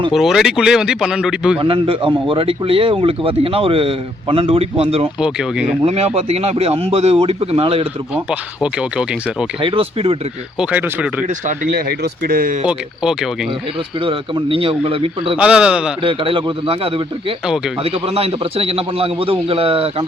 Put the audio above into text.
ஒரு அடிக்குள்ளேயே வந்து 12 ஒடிப்பு. 12, ஆமாம், ஒரு அடிக்குள்ளேயே உங்களுக்கு பார்த்தீங்கன்னா ஒரு 12 ஒடிப்பு வந்துடும். ஓகே ஓகேங்க. முழுமையாக பார்த்தீங்கன்னா இப்படி 50 ஒடிப்புக்கு மேலே எடுத்திருப்போம். பா, ஓகே ஓகே ஓகேங்க sir. Okay. Hydro speed விட்டுருக்கு. ஓ, ஹைட்ரோ ஸ்பீடு விட்டுருக்கு. ஸ்பீடு ஸ்டார்டிங்லேயே hydro speed. Okay okay ஓகேங்க. Hydro speed recommend நீங்கள் உங்களை மீட் பண்ணுறது அதான் அதான் அதான். கடையில் கொடுத்துருந்தாங்க, அது விட்டுருக்கு. ஓகே. அதுக்கப்புறம் தான் இந்த பிரச்சனைக்கு என்ன பண்ணலாங்கும் போது உங்களை.